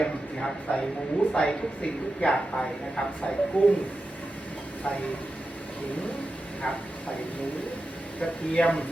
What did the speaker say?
นะครับใส่หมูใส่ทุกสิ่งทุกอย่างไปนะครับ ใส่กุ้ง ใส่ ขิงนะครับ ใส่หมู กระเทียม